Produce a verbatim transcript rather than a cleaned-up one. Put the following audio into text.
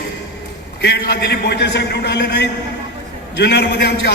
खेडला दिलीप मोहिते साहेब निवडून आले नाहीत. जुन्नरमध्ये आमचे.